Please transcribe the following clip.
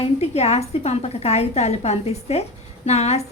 ఇంటికి ఆస్తి పంపక కాగితాలు పంపిస్తే నా ఆస్తి.